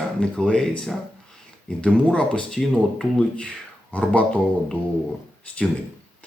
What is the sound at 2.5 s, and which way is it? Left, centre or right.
Speech, centre.